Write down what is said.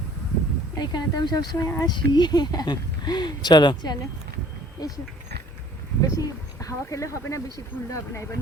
আর এখানে তো আমি সবসময় আসি। চলো চলো এসো। বেশি হাওয়া খেলে হবে না, বেশি ঘুরলে হবে না। এবার।